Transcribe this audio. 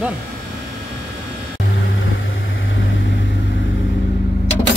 Done.